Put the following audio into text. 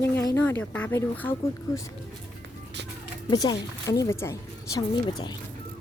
ยังไงเนาะ เดี๋ยวปาไปดูข้าวกุดกุด บ่ใจ้ อันนี้บ่ใจ้ ช่องนี้บ่ใจ้